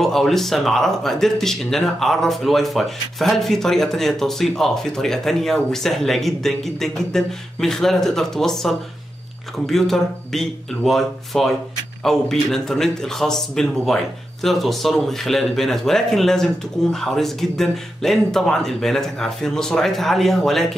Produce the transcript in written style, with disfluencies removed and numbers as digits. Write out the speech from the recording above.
أو لسه ما قدرتش ان أنا اعرف الواي فاي. فهل في طريقه تانية للتوصيل؟ في طريقه تانية وسهلة جدا جدا جدا، من خلالها تقدر توصل الكمبيوتر بالواي فاي أو بالإنترنت الخاص بالموبايل، تقدر توصله من خلال البيانات، ولكن لازم تكون حريص جدا، لأن طبعا البيانات إحنا عارفين ان سرعتها عالية، ولكن.